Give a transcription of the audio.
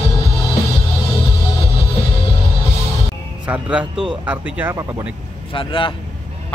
Sadrah tuh artinya apa, Pak Bonek? Sadrah.